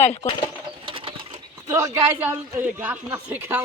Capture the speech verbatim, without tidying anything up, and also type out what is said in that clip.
তো গাইস, ঘাস নাচে।